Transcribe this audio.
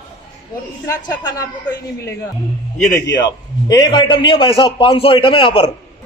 और इतना अच्छा खाना आपको कहीं नहीं मिलेगा। ये देखिए आप, एक आइटम नहीं है भाई साहब, 500 आइटम है यहाँ पर।